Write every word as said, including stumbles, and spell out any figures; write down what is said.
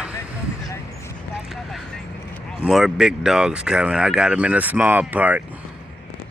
More big dogs coming. I got them in a small park.